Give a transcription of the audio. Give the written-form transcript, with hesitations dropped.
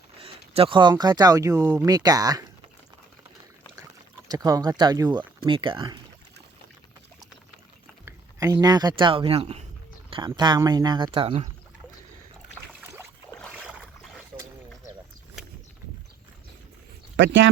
เจ้าของเขาเจ้าอยู่เมกา เจ้าของเขาเจ้าอยู่เมกา อันนี้นาเขาเจ้าพี่น้อง ข้ามทางมานี่นาเขาเจ้าเนาะ บัดยาม